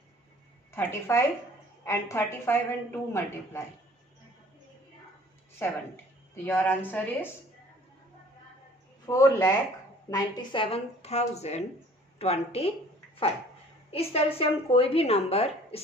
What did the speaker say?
35 and 35 and 2 multiply 70. तो your answer is 4,97,025। इस तरह से हम कोई भी नंबर।